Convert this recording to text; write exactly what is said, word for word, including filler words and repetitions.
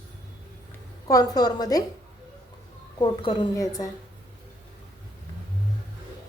कॉर्नफ्लॉवरमध्ये coat करून घ्यायचा आहे.